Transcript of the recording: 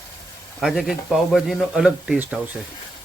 આજે કંઈક પાવભાજીનો અલગ ટેસ્ટ આવશે.